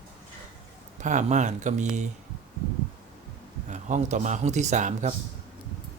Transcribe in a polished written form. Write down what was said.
ผ้าม่านก็มี ห้องต่อมาห้องที่ 3 ครับ